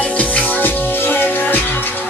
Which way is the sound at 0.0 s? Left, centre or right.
Left.